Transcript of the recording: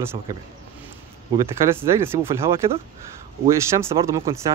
هو كمان. وبيتكلس إزاي؟ نسيبه في الهواء كده، والشمس برضو ممكن تساعد.